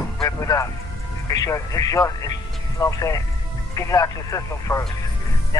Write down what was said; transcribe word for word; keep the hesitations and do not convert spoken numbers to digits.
Rip it up. It's your, it's your, it's, you know what I'm saying? Get it out your system first.